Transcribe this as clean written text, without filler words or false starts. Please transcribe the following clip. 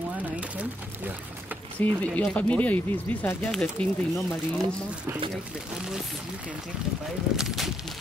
One item. Yeah. See, you are familiar with this. These are just the things they normally use. You can take the Omo, you can take the Bible.